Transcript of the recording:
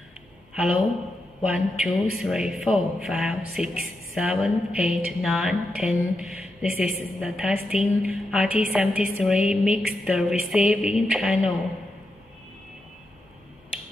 Hello, 1, 2, 3, 4, 5, 6, 7, 8, 9, 10. This is the testing RT73 mixed receiving channel.